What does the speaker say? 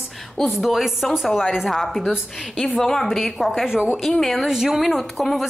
Os dois são celulares rápidos e vão abrir qualquer jogo em menos de um minuto, como